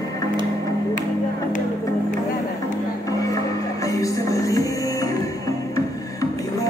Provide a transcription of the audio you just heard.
I used to believe.